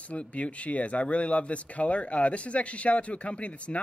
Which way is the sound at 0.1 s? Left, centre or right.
Left.